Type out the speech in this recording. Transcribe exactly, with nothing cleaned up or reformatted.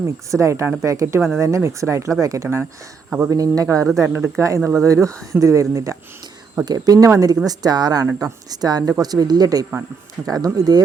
Mixed ആയിട്ടാണ് packet വന്നത് തന്നെ, മിക്സ്ഡ് ആയിട്ടുള്ള പാക്കറ്റാണ്. അപ്പോൾ പിന്നെ ഇന്ന കളർ തിരഞ്ഞെടുക്കുക എന്നുള്ളതൊരു ഇതിൽ വരുന്നില്ല. ഓക്കെ, പിന്നെ വന്നിരിക്കുന്നത് സ്റ്റാറാണ് കേട്ടോ. സ്റ്റാറിന്റെ കുറച്ച് വലിയ ടൈപ്പാണ്. ഓക്കെ, അതും ഇതേ.